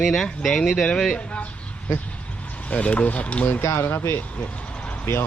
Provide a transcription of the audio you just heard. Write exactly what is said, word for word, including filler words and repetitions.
นี่นะแดงนี่เดินได้ไหมพี่ เออเดี๋ยวดูครับหมื่นเก้านะครับพี่นี่ เปียว